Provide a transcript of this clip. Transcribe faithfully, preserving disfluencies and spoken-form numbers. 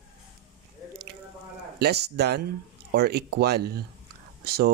Less than or equal. So,